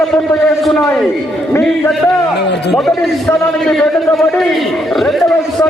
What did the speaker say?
పూర్తి చేసుకున్నాయి. మీ జత మొదటి స్థానానికి వెనుకబడి రెండవ స్థానం.